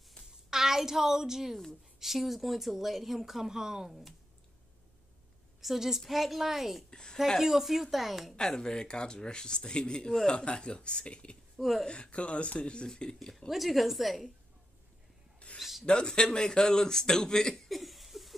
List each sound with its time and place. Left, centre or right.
0.5 s a woman's voice: centre
5.6 s a woman's voice: centre
6.9 s speech: centre
7.4 s speech: centre
8.4 s speech: centre
11.5 s speech: centre
11.9 s speech: left; by 13.4 s centre
13.5 s speech: centre
15.3 s a sound: left
15.8 s a man's voice: left
17.6 s laughter: centre